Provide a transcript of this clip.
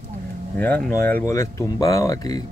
Ya no hay árboles tumbados aquí.